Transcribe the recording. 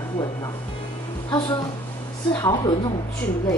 问这样。他说是好像有那种菌类。